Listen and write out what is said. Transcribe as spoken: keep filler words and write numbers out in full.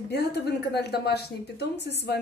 Ребята, вы на канале Домашние питомцы, с вами